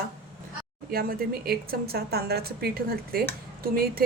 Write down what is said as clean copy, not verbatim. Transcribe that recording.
यामध्ये मी 1 चमचा तांदळाचं पीठ घालते. तुम्ही इथे